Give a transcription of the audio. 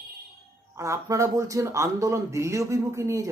আর আপনারা বলছেন আন্দোলন দিল্লি অভিমুখে নিয়ে যাবে।